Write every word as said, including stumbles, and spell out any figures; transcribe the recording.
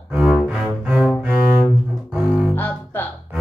A bow.